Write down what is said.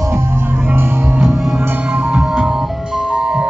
(no speech)